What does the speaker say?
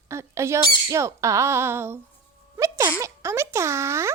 เอาโยโยเอา แม่จ๋าแม่เอาแม่จ๋า